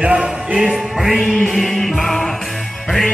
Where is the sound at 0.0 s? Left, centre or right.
Right.